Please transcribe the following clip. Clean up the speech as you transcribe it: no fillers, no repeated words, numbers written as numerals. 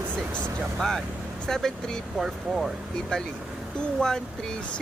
6, Japan 7344, Italy 2130.